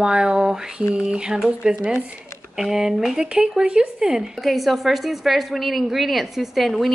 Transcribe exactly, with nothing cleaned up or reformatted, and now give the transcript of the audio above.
While he handles business and make a cake with Houston. Okay, so first things first, we need ingredients. Houston, we need